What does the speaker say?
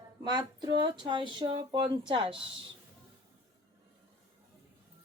মাত্র 650।